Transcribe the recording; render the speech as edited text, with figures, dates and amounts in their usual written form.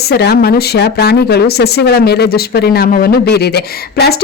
ಪರಿಸರ, ಮನುಷ್ಯ, ಪ್ರಾಣಿಗಳು, ಸಸ್ಯಗಳ ಮೇಲೆ ದುಷ್ಪರಿಣಾಮವನ್ನು ಬೀರಿದೆ. ಪ್ಲಾಸ್ಟಿಕ್.